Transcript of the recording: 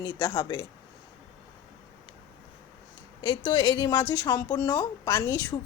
নিতে হবে। এই তো এরই মাঝে সম্পূর্ণ পানি।